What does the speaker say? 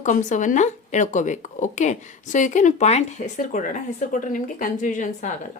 ಕಂಸವನ್ನು ಎಳ್ಕೋಬೇಕು. Okay, so ಇದಕ್ಕೆ ನಾವು point ಹೆಸರು ಕೊಡೋಣ. ಹೆಸರು ಕೊಟ್ಟರೆ ನಿಮಗೆ ಕನ್ಫ್ಯೂಷನ್ಸ್ ಆಗಲ್ಲ.